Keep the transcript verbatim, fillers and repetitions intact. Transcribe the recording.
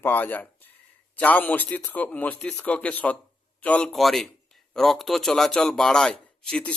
পাওয়া যায়। চা মস্তিষ্ক মস্তিষ্ককে সচল করে, রক্ত চলাচল বাড়ায়, স্মৃতি।